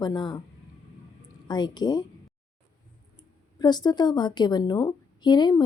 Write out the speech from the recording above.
ಆಯ್ಕೆ. ಪ್ರಸ್ತುತ ವಾಕ್ಯವನ್ನು.